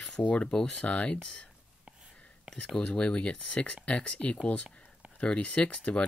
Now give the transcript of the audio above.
4 to both sides. This goes away, we get 6x equals 36 divided